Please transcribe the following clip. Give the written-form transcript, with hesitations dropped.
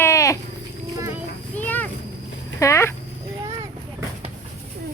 ฮะ